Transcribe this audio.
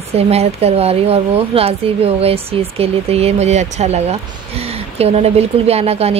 से मेहनत करवा रही हूँ और वो राज़ी भी हो गए इस चीज़ के लिए। तो ये मुझे अच्छा लगा कि उन्होंने बिल्कुल भी आनाकानी।